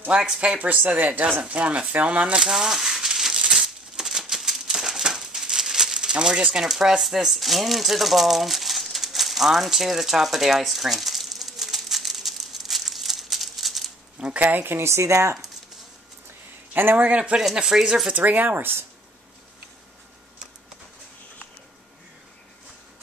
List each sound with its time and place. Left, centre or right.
0.1 s speech: centre
0.6 s speech: right
2.6 s crumpling: centre
5.9 s speech: right
6.6 s a sound: centre
14.4 s speech: right
16.7 s speech: right
17.3 s speech: right
17.7 s speech: centre
18.1 s speech: right